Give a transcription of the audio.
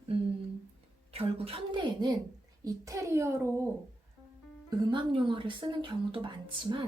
결국 현대에는 이태리어로 음악 용어를 쓰는 경우도 많지만